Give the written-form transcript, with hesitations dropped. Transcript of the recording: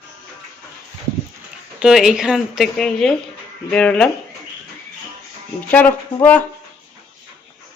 তো এইখান থেকে এই যে বেরোলাম। চলো বুয়া।